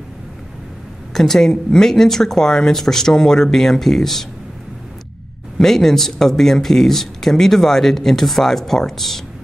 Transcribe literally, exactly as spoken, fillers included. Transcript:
Contain maintenance requirements for stormwater B M Ps. Maintenance of B M Ps can be divided into five parts.